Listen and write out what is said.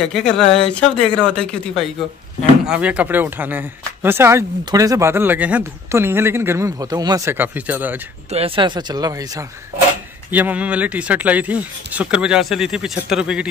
क्या कर रहा है, सब देख रहा होता है क्यूटी पाई को। एंड अब ये कपड़े उठाने हैं। वैसे आज थोड़े से बादल लगे हैं, धूप तो नहीं है लेकिन गर्मी बहुत है, उमस है काफ़ी ज़्यादा आज। तो ऐसा ऐसा चल रहा भाई साहब। ये मम्मी मेरे टी शर्ट लाई थी, शुक्र बाजार से ली थी, 75 रुपये की।